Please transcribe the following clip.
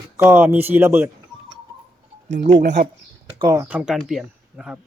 ก็มีซีระเบิด หนึ่งลูกนะครับ ก็ทำการเปลี่ยนนะครับ